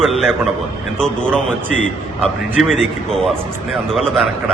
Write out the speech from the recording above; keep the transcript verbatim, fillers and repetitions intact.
వెళ్ళలేకుండా పోతుంది. ఎంతో దూరం వచ్చి ఆ బ్రిడ్జి మీద ఎక్కిపోవాల్సి వస్తుంది. అందువల్ల దాని అక్కడ.